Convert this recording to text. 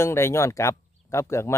ได้ย้อนกลับเกือกมา